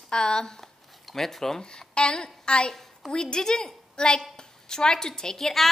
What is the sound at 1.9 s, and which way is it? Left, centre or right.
A woman's voice, left.